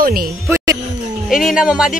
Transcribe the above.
ಇನಿ ನಮ್ಮ ಮದಿ.